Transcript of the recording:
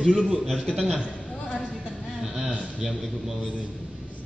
Dulu, Bu, harus ke tengah. Oh, harus di tengah. Nah, yang Ibu mau itu.